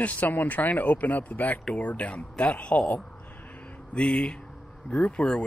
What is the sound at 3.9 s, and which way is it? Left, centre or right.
Speech, centre.